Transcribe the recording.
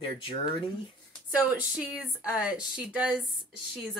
Their journey. So she's a